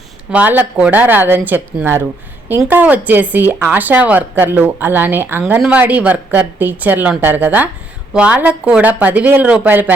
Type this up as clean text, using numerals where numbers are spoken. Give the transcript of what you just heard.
వాళ్ళకు కూడా రాదని చెప్తున్నారు. ఇంకా వచ్చేసి ఆశా వర్కర్లు, అలానే అంగన్వాడీ వర్కర్ టీచర్లు ఉంటారు కదా, వాళ్ళకు కూడా 10,000 రూపాయల.